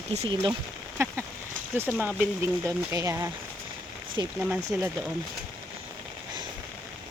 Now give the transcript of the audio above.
Nakikisilong doon sa mga building doon, kaya safe naman sila doon.